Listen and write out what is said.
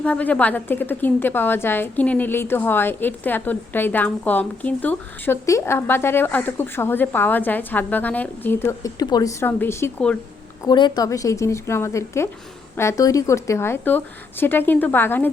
ভাবে যে বাজার থেকে তো কিনতে পাওয়া যায়, কিনে নিলেই তো হয়, এর তো এতটাই দাম কম। কিন্তু সত্যি বাজারে হয়তো খুব সহজে পাওয়া যায়। ছাদ বাগানে যেহেতু একটু পরিশ্রম বেশি করে তবে সেই জিনিসগুলো আমাদেরকে তৈরি করতে হয়, তো সেটা কিন্তু বাগানে।